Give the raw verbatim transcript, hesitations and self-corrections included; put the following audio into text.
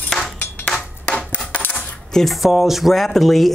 It falls rapidly.